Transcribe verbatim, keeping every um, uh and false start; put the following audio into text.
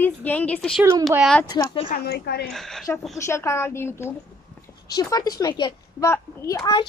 Gang este și el un băiat, la fel ca noi, care și-a făcut și el canal de YouTube. Și e foarte șmecher. Va, a.